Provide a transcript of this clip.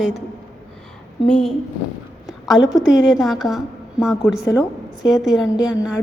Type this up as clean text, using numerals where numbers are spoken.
మీ అలుపు తీరేదాకా మా గుడిసెలో సేదతీరండి అన్నాడు.